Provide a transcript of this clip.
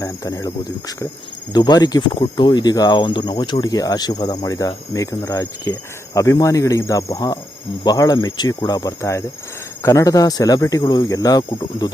ಅಂತಲೇ ಹೇಳ್ಬೋದು ವೀಕ್ಷಕರೇ. ದುಬಾರಿ ಗಿಫ್ಟ್ ಕೊಟ್ಟು ಇದೀಗ ಆ ಒಂದು ನವಜೋಡಿಗೆ ಆಶೀರ್ವಾದ ಮಾಡಿದ ಮೇಘನ್ ರಾಜ್ಗೆ ಅಭಿಮಾನಿಗಳಿಂದ ಬಹಳ ಮೆಚ್ಚುಗೆ ಕೂಡ ಬರ್ತಾ ಇದೆ. ಕನ್ನಡದ ಸೆಲೆಬ್ರಿಟಿಗಳು ಎಲ್ಲ ಒಂದು.